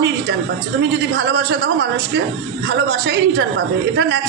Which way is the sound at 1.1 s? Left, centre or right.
Right.